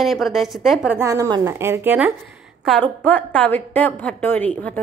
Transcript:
ഈ പ്രദേശത്തെ പ്രധാന മണ്ണ് ഏതൊക്കെയാണ്? കറുപ്പ്, തവിട്ട്, ഭട്ടോരി.